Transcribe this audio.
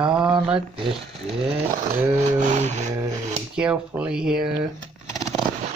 On like this, very, very carefully here.